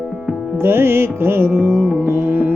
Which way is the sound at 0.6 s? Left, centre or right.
Right.